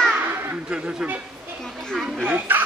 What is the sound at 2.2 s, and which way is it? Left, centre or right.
Speech, right.